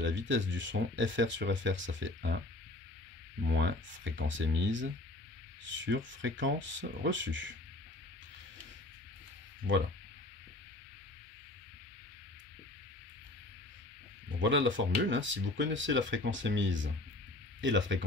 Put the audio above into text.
La vitesse du son, FR sur FR, ça fait 1, moins fréquence émise sur fréquence reçue. Voilà. Donc voilà la formule, hein. Si vous connaissez la fréquence émise et la fréquence